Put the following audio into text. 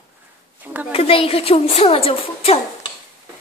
잠깐만. 근데 이거 좀 이상하죠, 폭탄.